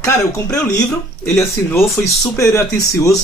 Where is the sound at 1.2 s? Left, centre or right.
Left.